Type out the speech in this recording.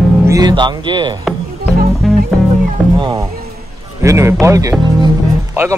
위에 난 게, 얘는 왜 빨개? 빨간.